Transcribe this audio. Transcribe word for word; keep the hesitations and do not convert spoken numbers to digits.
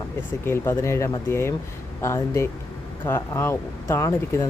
Ezekiel പതിനേഴാം അധ്യായം അതിന്റെ ആ താണിരിക്കുന്ന.